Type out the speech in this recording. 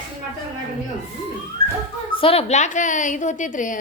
Sir, black ಇದು ಹೊತ್ತೈತ್ರಿ.